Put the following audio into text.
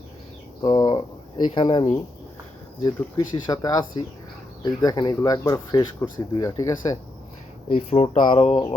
তো এইখানে আমি যেহেতু কৃষির সাথে আছি, এই দেখেন এগুলো একবার ফ্রেশ করছি দুইয়া, ঠিক আছে। এই ফ্লোরটা আরও।